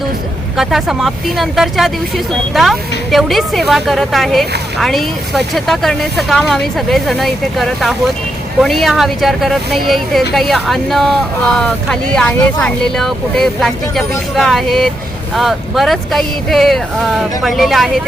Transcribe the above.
कथा समाप्तीनंतरच्या दिवशी सुद्धा तेवढीच सेवा करत आहे आणि स्वच्छता करण्याचं काम आम्ही सगळेजण इथे करत आहोत. कोणी हा विचार करत नाही आहे इथे काही अन्न खाली आहे सांडलेलं, कुठे प्लास्टिकच्या पिशव्या आहेत, बरंच काही इथे पडलेलं आहे.